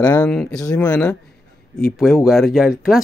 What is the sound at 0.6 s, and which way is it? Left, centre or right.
Speech, centre.